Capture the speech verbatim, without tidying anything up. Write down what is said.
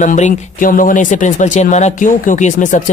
Numbering. क्यों हम लोगों ने इसे प्रिंसिपल चेन माना, क्यों? क्योंकि इसमें सबसे।